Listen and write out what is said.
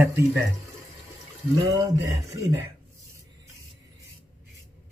Tibe. Love that feedback.